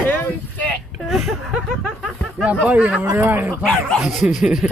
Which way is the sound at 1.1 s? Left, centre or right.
Centre.